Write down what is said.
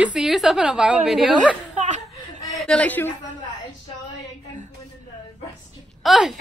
You see yourself in a viral video? They're like, she was Cassandra, el show allá en Cancún in the restaurant. Oh.